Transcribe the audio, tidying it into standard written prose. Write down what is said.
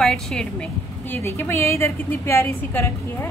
White shade में। ये देखिए भैया इधर कितनी प्यारी सी कर रखी है।